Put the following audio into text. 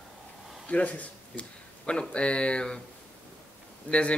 Gracias. Bueno, desde